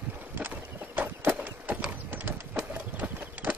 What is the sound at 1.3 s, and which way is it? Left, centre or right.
Clip-clop, right.